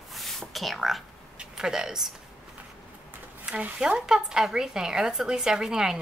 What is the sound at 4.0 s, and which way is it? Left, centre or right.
Speech, centre.